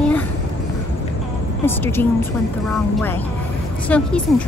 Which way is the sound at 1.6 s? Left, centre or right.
Centre.